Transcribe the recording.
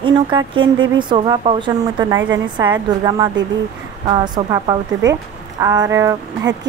ଇନୁକା କେନ୍ ଦେବୀ ଶୋଭା ପାଉଛନ୍, ମୁଇଁ ତ ନାଇଁ ଜାନି, ସାୟଦ୍ ଦୁର୍ଗା ମା ଦେବୀ ଶୋଭା ପାଉଥିବେ। ଆର୍ ହେତ୍କି।